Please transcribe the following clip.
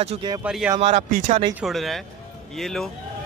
आ चुके हैं, पर ये हमारा पीछा नहीं छोड़ रहा है। ये लो।